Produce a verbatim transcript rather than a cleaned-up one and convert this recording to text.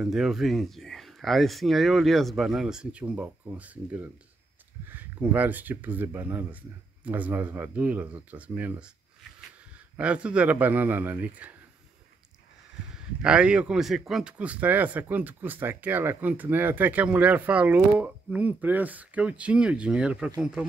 Eu vendi. Aí sim, aí eu olhei as bananas, assim, tinha um balcão assim grande, com vários tipos de bananas, né? Umas mais maduras, outras menos. Mas tudo era banana nanica. Aí eu comecei, quanto custa essa, quanto custa aquela, quanto, né? Até que a mulher falou num preço que eu tinha o dinheiro para comprar.